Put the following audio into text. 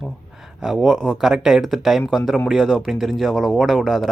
கரெக்டாக எடுத்து டைமுக்கு வந்துட முடியாதோ அப்படின்னு தெரிஞ்சு அவளை ஓட விடாதடா.